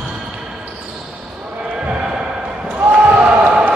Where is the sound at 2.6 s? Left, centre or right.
Right.